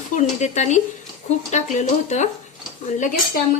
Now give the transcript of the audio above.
फोडणी देताना खूप टाकलेलं होतं आणि लगेच त्यामध्ये.